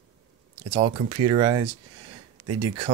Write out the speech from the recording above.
It's all computerized. They do